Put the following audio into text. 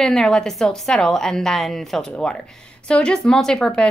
In there, let the silt settle, and then filter the water. So just multi-purpose.